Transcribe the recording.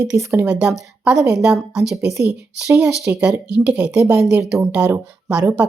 తీసుకుని వద్దాం, పద వెళ్దాం అని చెప్పేసి శ్రేయా శ్రీకర్ ఇంటికైతే బయలుదేరుతూ ఉంటారు. మరోపక్క.